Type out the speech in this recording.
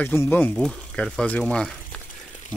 De um bambu, quero fazer uma